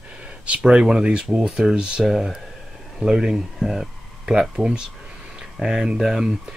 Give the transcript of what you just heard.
Spray one of these Walthers loading platforms, and